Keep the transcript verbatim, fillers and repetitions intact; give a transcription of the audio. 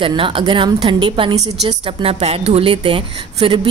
करना। अगर हम ठंडे पानी से जस्ट अपना पैर धो लेते हैं फिर भी।